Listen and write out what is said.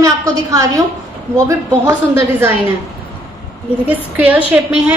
मैं आपको दिखा रही हूँ, वो भी बहुत सुंदर डिजाइन है। ये देखिए स्क्वायर शेप में है।